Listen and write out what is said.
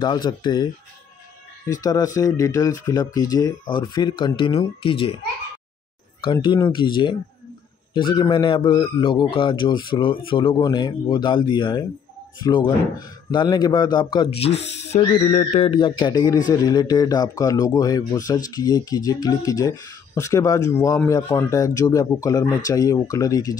डाल सकते हैं। इस तरह से details fill up कीजिए और फिर कंटिन्यू कीजिए। जैसे कि मैंने अब लोगों का जो स्लोगन है वो डाल दिया है। स्लोगन डालने के बाद आपका जिससे भी रिलेटेड या कैटेगरी से रिलेटेड आपका लोगो है वो सर्च कीजिए, क्लिक कीजिए। उसके बाद वार्म या कॉन्टैक्ट जो भी आपको कलर में चाहिए वो कलर ही कीजिए।